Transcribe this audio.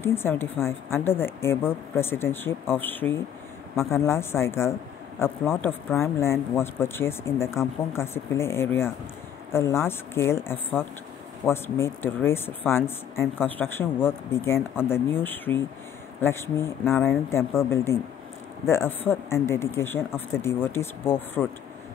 1975, under the able presidency of Sri Makhanlal Saigal, a plot of prime land was purchased in the Kampong Kasipillai area. A large-scale effort was made to raise funds and construction work began on the new Sri Lakshmi Narayanan Temple building. The effort and dedication of the devotees bore fruit.